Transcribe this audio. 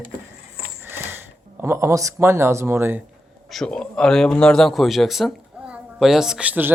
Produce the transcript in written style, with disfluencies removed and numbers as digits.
Ama sıkman lazım orayı. Şu araya bunlardan koyacaksın. Bayağı sıkıştıracaksın.